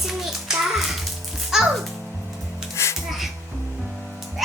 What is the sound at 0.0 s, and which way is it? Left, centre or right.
Music, centre.